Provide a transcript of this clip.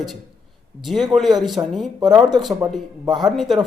છે. જે ગોળીય અરીસાની પરાવર્તક સપાટી બહારની તરફ.